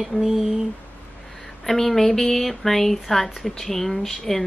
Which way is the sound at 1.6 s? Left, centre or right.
Centre.